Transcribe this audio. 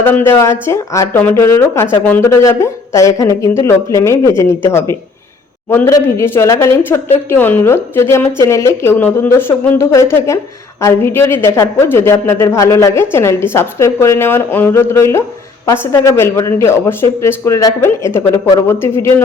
বাদাম দেওয়া আছে আর টমেটোরেরও কাঁচা গন্ধটা যাবে, তাই এখানে কিন্তু লো ফ্লেমেই ভেজে নিতে হবে। বন্ধুরা, ভিডিও চলাকালীন ছোট্ট একটি অনুরোধ, যদি আমার চ্যানেলে কেউ নতুন দর্শক বন্ধু হয়ে থাকেন আর ভিডিওটি দেখার পর যদি আপনাদের ভালো লাগে, চ্যানেলটি সাবস্ক্রাইব করে নেওয়ার অনুরোধ রইল। পাশে থাকা বেল বাটনটি অবশ্যই প্রেস করে রাখবেন, এতে করে পরবর্তী ভিডিও।